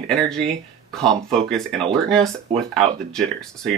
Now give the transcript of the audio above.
Energy, calm focus and alertness without the jitters. So you're